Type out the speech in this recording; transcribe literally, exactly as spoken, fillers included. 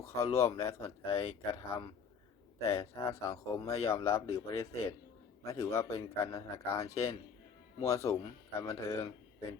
เข้าร่วมและสนใจกระทำ แต่ถ้าสังคมไม่ยอมรับหรือปฏิเสธ ไม่ถือว่าเป็นการนันทนาการ เช่น มั่วสุม การบันเทิง เป็น